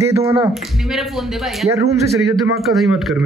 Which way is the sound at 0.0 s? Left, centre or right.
Centre.